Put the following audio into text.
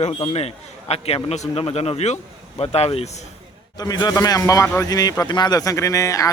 હું તમને આ કેમ્પનો સુંદર મજાનો વ્યૂ બતાવીશ. તો મિત્રો, તમે અંબા માતાજીની પ્રતિમા દર્શન કરીને આ